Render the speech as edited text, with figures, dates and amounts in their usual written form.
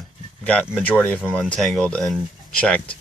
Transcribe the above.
Got majority of them untangled and checked.